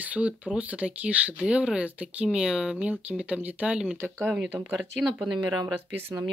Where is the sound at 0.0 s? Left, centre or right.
Right; by 2.8 s centre.